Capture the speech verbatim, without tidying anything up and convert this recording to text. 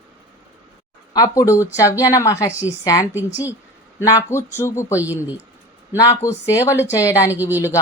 అప్పుడు చ్యవన మహర్షి శాంతించి, నాకు చూపు పోయింది, నాకు సేవలు చేయడానికి వీలుగా.